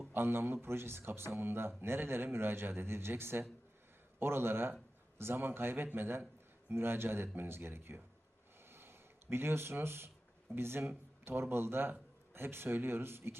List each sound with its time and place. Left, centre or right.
0.1 s speech: right
8.7 s a sound: right
10.5 s a man's voice: right